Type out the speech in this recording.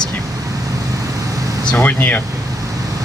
Сьогодні.